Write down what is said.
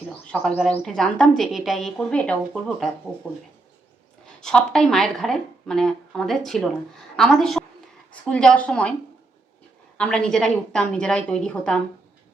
সকালবেলায় উঠে জানতাম যে এটা এ করবে, এটা ও করবে, ওটা ও করবে। সবটাই মায়ের ঘাড়ে মানে আমাদের ছিল না। আমাদের স্কুল যাওয়ার সময় আমরা নিজেরাই উঠতাম, নিজেরাই তৈরি হতাম।